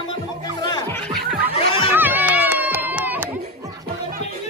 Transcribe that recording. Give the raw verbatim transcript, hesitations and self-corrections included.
មកកាមេរ៉ា។